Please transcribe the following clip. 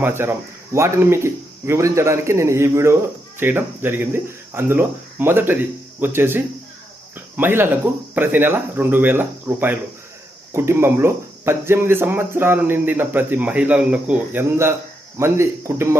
సమాచారం. వాటిని మీకు వివరించడానికి నేను ఈ వీడియో చేయడం జరిగింది. అందులో మొదటిది వచ్చేసి మహిళలకు ప్రతి నెల 2000 రూపాయలు. కుటుంబంలో 18 సంవత్సరాలు నిండిన ప్రతి మహిళలకు ఎంత మంది కుటుంబ.